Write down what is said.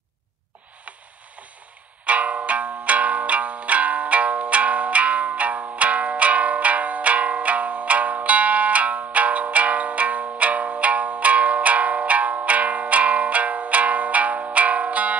(no speech)